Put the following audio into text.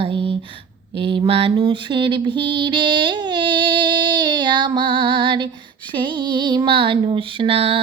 এই মানুষের ভিড়ে আমার সেই মানুষ নাই।